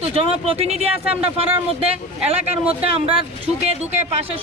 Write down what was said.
তো জনপ্রতিনিধি আছে আমরা পাড়ার মধ্যে, এলাকার মধ্যে, আমরা সুখে দুঃখে পাশে।